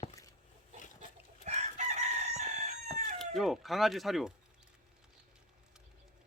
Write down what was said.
요 강아지 사료.